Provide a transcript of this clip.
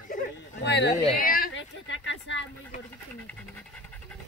Buenos días. Es que está cansada, muy gordito.